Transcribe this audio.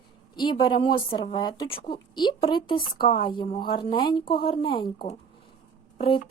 І беремо серветочку і притискаємо гарненько-гарненько.